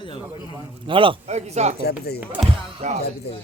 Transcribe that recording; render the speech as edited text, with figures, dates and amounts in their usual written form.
હાલો. ચા પીતા. ચા પીતા.